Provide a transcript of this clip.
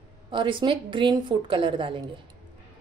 और इसमें green food colour डालेंगे।